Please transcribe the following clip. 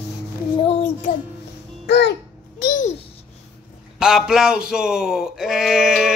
No, good. Aplauso.